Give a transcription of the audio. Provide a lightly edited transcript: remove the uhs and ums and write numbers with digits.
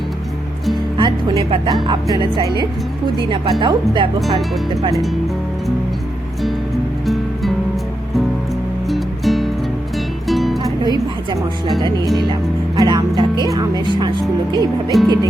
আর ধনে পাতা, আপনারা চাইলে পুদিনা পাতাও ব্যবহার করতে পারেন। আর ওই ভাজা মশলাটা নিয়ে নিলাম। আর আমটাকে, আমের শাঁসগুলোকে এইভাবে কেটে